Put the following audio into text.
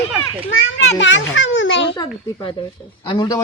আমরা ডাল খামু নাই। আমি উল্টা।